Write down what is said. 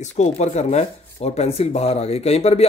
इसको ऊपर करना है और पेंसिल बाहर आ गई। कहीं पर भी।